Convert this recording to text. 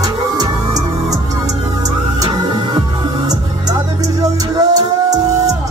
라드 뮤지엄입니다.